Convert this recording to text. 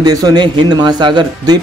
देशों ने हिंद महासागर द्वीप।